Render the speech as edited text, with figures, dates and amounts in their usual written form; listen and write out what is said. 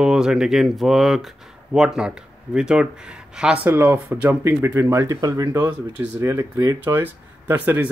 And again work, whatnot, without hassle of jumping between multiple windows, which is really great choice. That's the reason.